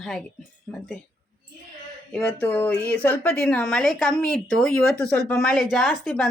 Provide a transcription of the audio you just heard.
ಹಾಗೆ ಮತ್ತು ಇವತ್ತು ಈ ಸ್ವಲ್ಪ ದಿನ ಮಳೆ ಕಮ್ಮಿ ಇತ್ತು, ಇವತ್ತು ಸ್ವಲ್ಪ ಮಳೆ ಜಾಸ್ತಿ.